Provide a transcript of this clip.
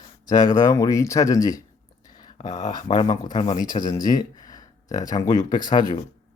자, 그 다음 우리 2차 전지. 아, 말 많고 탈 많은 2차 전지. 자, 잔고 604주.